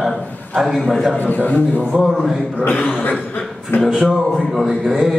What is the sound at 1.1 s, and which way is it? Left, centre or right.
Speech, left.